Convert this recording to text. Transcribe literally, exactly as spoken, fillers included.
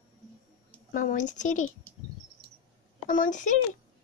Mamão de siri. Mamão de siri.